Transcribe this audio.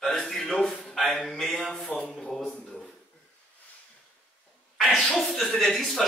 Dann ist die Luft ein Meer von Rosenduft. Ein Schuft ist der, der dies